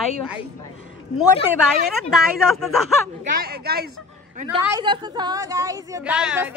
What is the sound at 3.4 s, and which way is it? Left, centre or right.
Speech, right.